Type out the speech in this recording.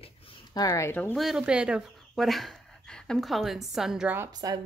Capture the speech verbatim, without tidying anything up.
All right, a little bit of what I'm calling sun drops. I